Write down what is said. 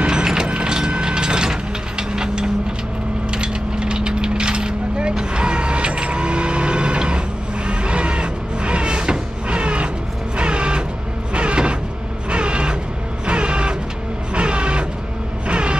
Okay.